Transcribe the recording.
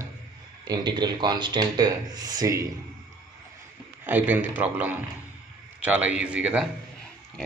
Integral constant C. అయిపోయింది problem, చాలా easy కదా.